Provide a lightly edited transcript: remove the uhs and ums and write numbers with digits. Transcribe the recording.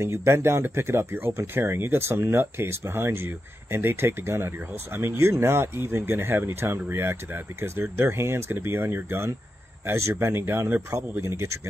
You bend down to pick it up, you're open carrying, you got some nutcase behind you, and they take the gun out of your holster. I mean, you're not even going to have any time to react to that because their hand's going to be on your gun as you're bending down, and they're probably going to get your gun.